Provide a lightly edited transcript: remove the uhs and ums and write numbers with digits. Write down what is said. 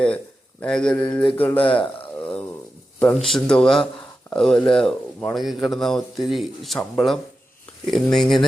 മേഖലയിലേക്കുള്ള pension തുക, അതുപോലെ മുടങ്ങിക്കിടന്ന ഒത്തിരി ശമ്പളം എന്നിങ്ങനെ.